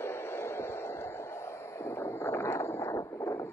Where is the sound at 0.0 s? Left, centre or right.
Left.